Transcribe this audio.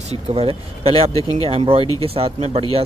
Seat cover है। पहले आप देखेंगे एम्ब्रॉयडरी के साथ में बढ़िया।